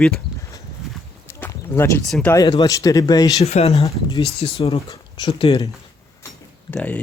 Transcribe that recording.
Значить, Сінтая 24Б і Шифенга 244. Де я?